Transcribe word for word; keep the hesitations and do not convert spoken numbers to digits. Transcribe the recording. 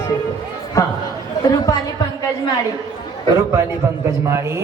हा. रुपाली पंकज माळी. रुपाली पंकज माळी.